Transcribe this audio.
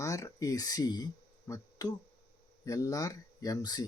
RAC ಮತ್ತು LRMC.